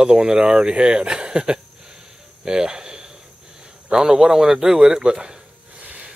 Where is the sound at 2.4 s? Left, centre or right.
Right.